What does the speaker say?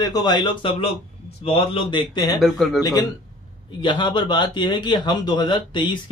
देखो भाई लोग, सब लोग, बहुत लोग देखते हैं, बिल्कुल बिल्कुल। लेकिन यहाँ पर बात यह है कि हम 2023।